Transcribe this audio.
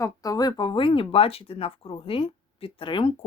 Тобто ви повинні бачити навкруги підтримку.